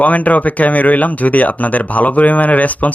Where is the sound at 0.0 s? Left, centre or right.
Left.